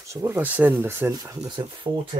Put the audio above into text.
So what did I send? I think I sent 4